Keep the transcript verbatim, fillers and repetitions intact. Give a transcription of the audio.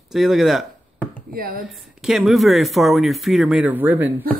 See, look at that. Yeah, that's... Can't move very far when your feet are made of ribbon.